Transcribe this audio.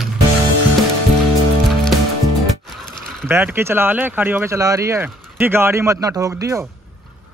बैठ के चला ले, खड़ी होके चला रही है। ये गाड़ी मत ना ठोक दियो।